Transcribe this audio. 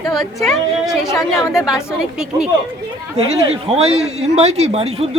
হচ্ছে, সেই সঙ্গে আমাদের বাৎসরিক পিকনিক। এখানে কি সবাই ইনভাইটই বাড়ি শুদ্ধ?